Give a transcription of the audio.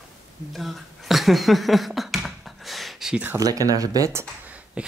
Dag. Siet gaat lekker naar zijn bed. Ik